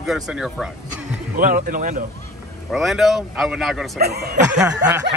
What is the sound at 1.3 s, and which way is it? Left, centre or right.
Speech, right.